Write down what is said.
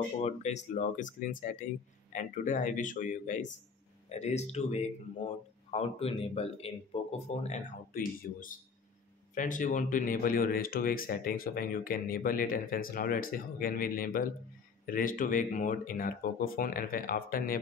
About guys lock screen setting, and today I will show you guys raise to wake mode, how to enable in Pocophone and how to use. Friends, you want to enable your raise to wake settings, so when you can enable it. And friends, now let's see how can we enable raise to wake mode in our Pocophone. And after